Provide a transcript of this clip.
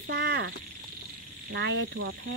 จ้า ลายถั่วแพ